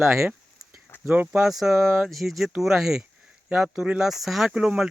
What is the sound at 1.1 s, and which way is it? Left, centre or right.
Speech, right.